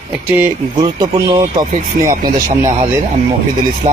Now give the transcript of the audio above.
একটি গুরুত্বপূর্ণ টপিকস নিয়ে আপনাদের সামনে হাজির। আমি মফিদুল ইসলাম।